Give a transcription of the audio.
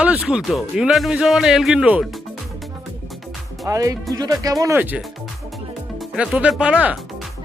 ভালো স্কুল তো, United mission মানে এলগিন রোড। আর এই পুজোটা কেমন হয়েছে? এটা তোদের পাড়া?